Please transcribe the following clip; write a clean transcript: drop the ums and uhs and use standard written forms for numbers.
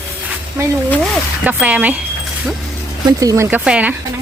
ไม่รู้ กาแฟไหม มันสีเหมือนกาแฟนะ